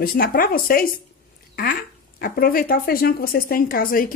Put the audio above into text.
Vou ensinar pra vocês a aproveitar o feijão que vocês têm em casa aí, que